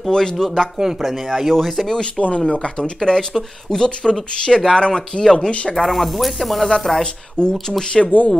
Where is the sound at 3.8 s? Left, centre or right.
Left.